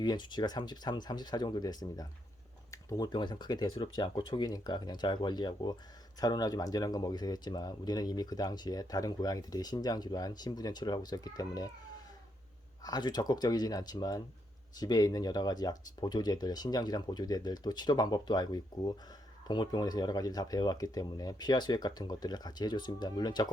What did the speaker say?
BUN 수치가 33, 34 정도 됐습니다. 동물병원에서는 크게 대수롭지 않고 초기니까 그냥 잘 관리하고 사료나 좀 안전한 거 먹이세요 했지만 우리는 이미 그 당시에 다른 고양이들이 신장질환, 신부전 치료를 하고 있었기 때문에 아주 적극적이진 않지만 집에 있는 여러 가지 약 보조제들, 신장질환 보조제들, 또 치료 방법도 알고 있고 동물병원에서 여러 가지를 다 배워왔기 때문에 피하수액 같은 것들을 같이 해줬습니다. 물론 적극